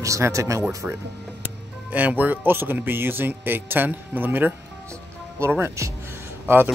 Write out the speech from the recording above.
Just gonna take my word for it. And we're also going to be using a 10 millimeter little wrench. The